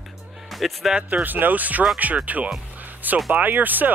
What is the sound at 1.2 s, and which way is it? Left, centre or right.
Speech, right.